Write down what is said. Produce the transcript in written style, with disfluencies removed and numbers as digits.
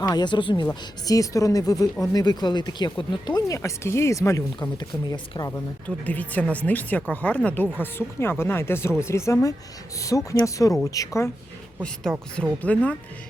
А, я зрозуміла. З цієї сторони вони виклали такі, як однотонні, а з тієї з малюнками такими яскравими. Тут дивіться на знижці, яка гарна довга сукня. Вона йде з розрізами. Сукня, сорочка. Ось так зроблена.